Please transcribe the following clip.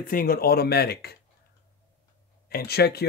Everything on automatic. And check